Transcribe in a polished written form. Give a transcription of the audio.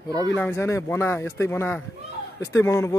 रवि लामिछाने बना, यस्तै बना, यस्तै बनाउनु।